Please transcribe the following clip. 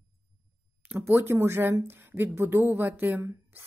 потім уже відбудовувати.